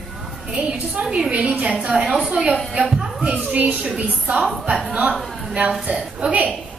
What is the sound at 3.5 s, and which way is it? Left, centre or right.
Speech, right.